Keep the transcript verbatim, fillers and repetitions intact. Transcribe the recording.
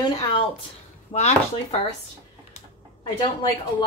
Out, well actually first, I don't like a lot.